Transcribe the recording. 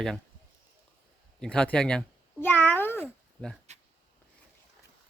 ยัง กินข้าวเที่ยงยัง ยัง นะ